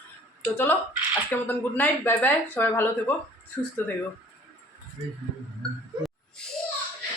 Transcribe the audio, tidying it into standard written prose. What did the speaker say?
তো চলো আজকের মতন good night, bye bye, সবাই ভালো থেকো, সুস্থ থেকো।